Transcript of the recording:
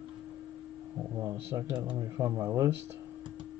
Hold on a second, let me find my list.